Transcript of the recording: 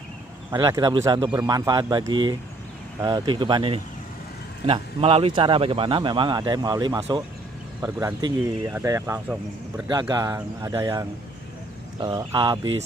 Marilah kita berusaha untuk bermanfaat bagi kehidupan ini. Nah, melalui cara bagaimana? Memang ada yang melalui masuk perguruan tinggi, ada yang langsung berdagang, ada yang A, B,